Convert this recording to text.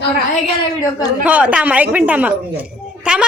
हो, थांबा, एक मिनिट थांबा, थांबा.